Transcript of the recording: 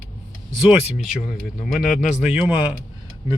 Зовсім нічого не видно. У мене одна знайома.